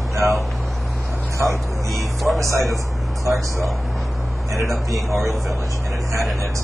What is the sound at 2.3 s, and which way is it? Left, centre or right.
Speech, right.